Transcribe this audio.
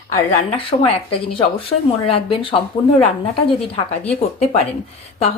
আর রান্নার সময় একটা জিনিস অবশ্যই মনে রাখবেন, সম্পূর্ণ রান্নাটা যদি ঢাকা দিয়ে করতে পারেন তাহলে।